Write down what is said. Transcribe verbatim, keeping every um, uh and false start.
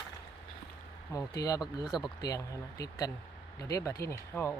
หมองที่ว่าบักอือกับบักเตียงเห็นไหมติดกันเดี๋ยวเด้บัดที่นี่เฮาเอา